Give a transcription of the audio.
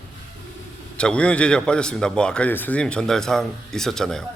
자, 우영희 제자가 빠졌습니다. 뭐 아까 선생님 전달 사항 있었잖아요.